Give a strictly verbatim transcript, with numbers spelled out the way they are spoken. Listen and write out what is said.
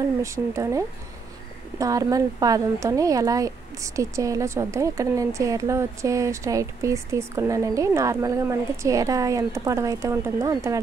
మిషన్తోనే normal పాదంతోనే ఎలా stitch చేయాలో చూద్దాం. ఇక్కడ నేను చీరలో వచ్చే స్ట్రైట్ పీస్ తీసుకున్నానండి. నార్మల్గా మనకి చీర ఎంత పొడవైతే ఉంటుందో అంత.